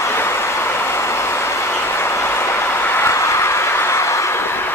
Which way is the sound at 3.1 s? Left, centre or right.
Left.